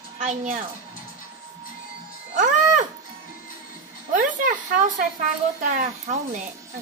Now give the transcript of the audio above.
I know. Ah! Where's the house I found with the helmet?